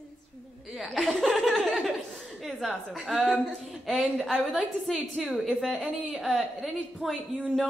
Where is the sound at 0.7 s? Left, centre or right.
Centre.